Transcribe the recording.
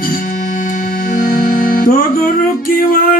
तो गुरु की।